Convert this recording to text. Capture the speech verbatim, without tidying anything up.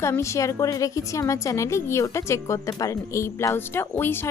আমি শেয়ার করে রেখেছি আমার চ্যানেলে, গিয়ে ওটা চেক করতে পারেন। এই ব্লাউজটা ওই।